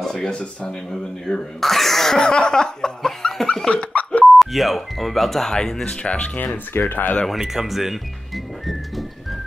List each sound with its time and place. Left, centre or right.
0.0 s a sound: centre
0.3 s speech: left
1.6 s cough: centre
3.6 s dog: left
4.4 s speech: centre
6.0 s speech: left
6.3 s speech: left
7.2 s speech: centre